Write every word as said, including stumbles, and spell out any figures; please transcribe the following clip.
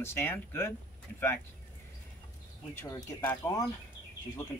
The stand, good. In fact, wait till her get back on. She's looking.